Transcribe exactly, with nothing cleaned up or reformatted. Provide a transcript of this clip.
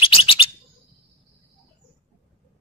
(no speech)